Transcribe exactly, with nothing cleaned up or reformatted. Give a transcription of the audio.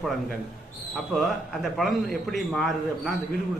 பலன்கள். அப்போ அந்த பலன் எப்படி மாறுது அப்படின்னா, அந்த வீடு.